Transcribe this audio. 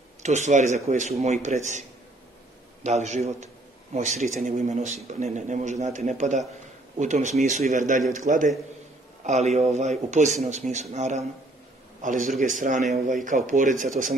To su stvari za koje su moji preci dali život. Moj stric njegovo ime nosi, pa ne može, znate, ne pada u tom smislu iver dalje od klade, ali u pozitivnom smislu, naravno. Ali s druge strane, kao porodica, to sam